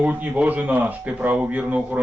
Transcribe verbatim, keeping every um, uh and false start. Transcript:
Могутній Боже наш, Ти правовірно.